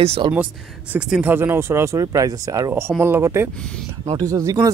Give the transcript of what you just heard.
Almost 16,000ৰ ওচৰা ওচৰি price আছে। আৰু অসমৰ লগতে নৰ্থ ইষ্টৰ যিকোনো।